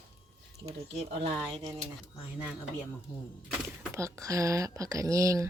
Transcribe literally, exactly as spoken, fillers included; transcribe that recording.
บ่ได้เก็บเอาลายได้นี่นะเอาให้นางเอาเบียร์มาหุง ผักคะผักกะแยง